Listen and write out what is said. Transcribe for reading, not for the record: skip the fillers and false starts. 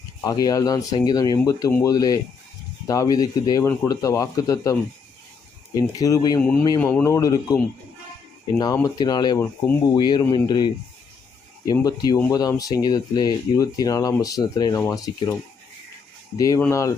ஆகையால் தான் சங்கீதம் 89 தாவீதுக்கு தேவன் கொடுத்த வாக்குத்தத்தம், என் கிருபையும் உண்மையும் அவனோடு இருக்கும், என் நாமத்தினாலே அவன் கொம்பு உயரும் என்று 89ஆம் சங்கீதத்திலே 24ஆம் வசனத்திலே நாம் வாசிக்கிறோம். தேவனால்.